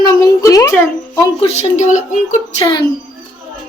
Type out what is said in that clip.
নাম অঙ্কুশ সেন। অঙ্কুশ সেনকে বলে অঙ্কুশ সেন।